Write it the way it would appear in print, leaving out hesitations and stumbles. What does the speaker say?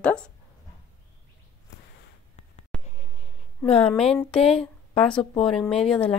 Nuevamente paso por en medio de la